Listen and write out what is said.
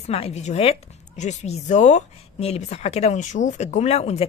نسمع الفيديوهات. Je suis au. نقلب الصفحة كده ونشوف الجملة ونذاكر.